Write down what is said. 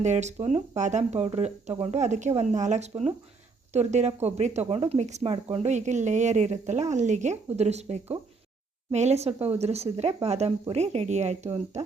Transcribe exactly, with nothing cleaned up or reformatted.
ಎರಡು ಸ್ಪೂನು ಬಾದಾಮ್ ಪೌಡ್ರು ತೊಗೊಂಡು ಅದಕ್ಕೆ ಒಂದು ನಾಲ್ಕು ಸ್ಪೂನು ತುರಿದಿರೋ ಕೊಬ್ಬರಿ ತೊಗೊಂಡು ಮಿಕ್ಸ್ ಮಾಡಿಕೊಂಡು ಈಗ ಲೇಯರ್ ಇರುತ್ತಲ್ಲ ಅಲ್ಲಿಗೆ ಉದುರಿಸ್ಬೇಕು. ಮೇಲೆ ಸ್ವಲ್ಪ ಉದುರಿಸಿದ್ರೆ ಬಾದಾಮ್ ಪುರಿ ರೆಡಿ ಆಯಿತು ಅಂತ.